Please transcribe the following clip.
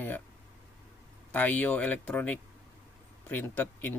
Ya. Taiyo Electronic printed in.